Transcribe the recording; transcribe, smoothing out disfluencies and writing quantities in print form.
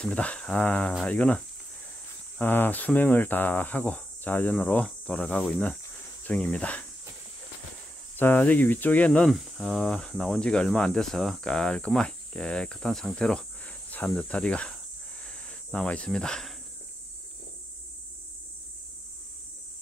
이거는 수명을 다 하고 자연으로 돌아가고 있는 중입니다. 자, 여기 위쪽에는 나온 지가 얼마 안 돼서 깔끔하게 깨끗한 상태로 산 느타리가 남아 있습니다.